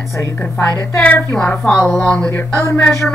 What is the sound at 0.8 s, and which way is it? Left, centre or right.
Speech, left.